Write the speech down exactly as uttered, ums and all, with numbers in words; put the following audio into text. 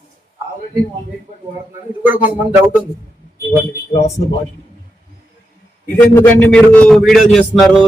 Already one week బట్టి వాడుతున్నాను. ఇది కూడా కొంతమంది డౌట్ ఉంది. ఇవ్వండి, గ్లాస్ బాటిల్. ఇది ఎందుకండి మీరు వీడియో చేస్తున్నారు?